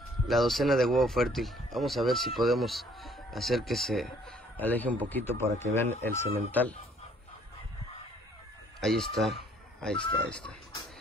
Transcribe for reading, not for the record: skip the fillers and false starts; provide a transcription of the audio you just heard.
La docena de huevo fértil. Vamos a ver si podemos hacer que se aleje un poquito para que vean el semental. Ahí está, ahí está, ahí está.